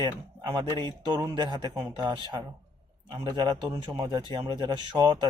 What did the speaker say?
আমাদের এই তরুণদের হাতে ক্ষমতা আসার। আমরা যারা তরুণ সমাজ আছি, আমরা যারা সৎ।